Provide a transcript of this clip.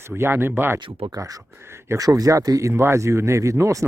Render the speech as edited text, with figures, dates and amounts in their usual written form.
Я не бачу поки що. Якщо взяти інвазію не відносно.